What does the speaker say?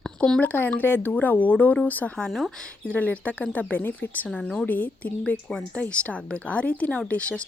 ಕುಂಬಳಕಾಯಿ ಅಂದರೆ ದೂರ ಓಡೋರು ಸಹ ಇದರಲ್ಲಿರ್ತಕ್ಕಂಥ ಬೆನಿಫಿಟ್ಸನ್ನು ನೋಡಿ ತಿನ್ನಬೇಕು ಅಂತ ಇಷ್ಟ ಆಗಬೇಕು. ಆ ರೀತಿ ನಾವು ಡಿಶಸ್.